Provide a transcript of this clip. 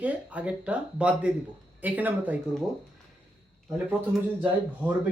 আগেরটা বাদ দিয়ে দিব। এখানে আমরা তাই করব। তাহলে প্রথমে যদি যাই, ভরবেগ।